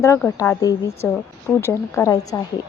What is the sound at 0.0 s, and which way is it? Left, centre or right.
Speech, centre.